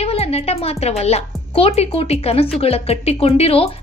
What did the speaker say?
ಕೇವಲ ನಟ ಮಾತ್ರವಲ್ಲ, ಕೋಟಿ ಕೋಟಿ ಕನಸುಗಳ ಕಟ್ಟಿಕೊಂಡಿರೋ.